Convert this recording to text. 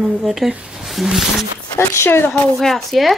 Let's show the whole house, yeah?